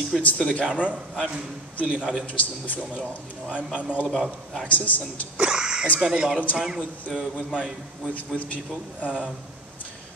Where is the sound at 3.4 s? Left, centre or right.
Right.